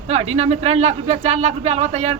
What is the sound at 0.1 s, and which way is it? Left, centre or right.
Speech, right.